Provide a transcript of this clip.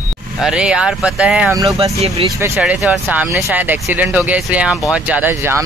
अरे यार पता है हम लोग बस ये ब्रिज पे चढ़े थे और सामने शायद एक्सीडेंट हो गया, इसलिए यहाँ बहुत ज़्यादा जाम।